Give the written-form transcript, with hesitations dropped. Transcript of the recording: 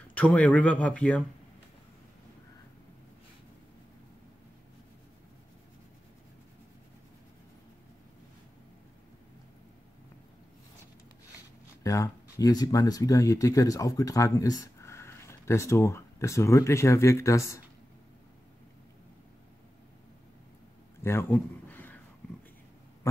Tomoe River Papier. Ja, hier sieht man es wieder, je dicker das aufgetragen ist, desto rötlicher wirkt das. Ja, und